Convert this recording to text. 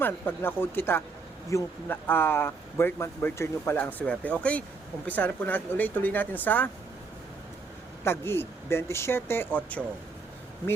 Pag na-code kita, yung birth month, birth year nyo pala ang swerte. Okay? Umpisa na po natin ulit. Tuloy natin sa Taguig, 27-8.